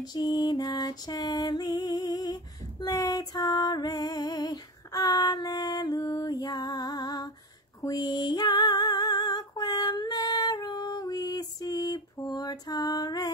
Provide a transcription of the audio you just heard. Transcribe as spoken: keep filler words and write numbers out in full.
Regina Caeli, laetare, Alleluia, quia quem meruisti portare.